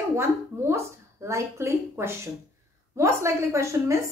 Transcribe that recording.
One most likely question. Most likely question means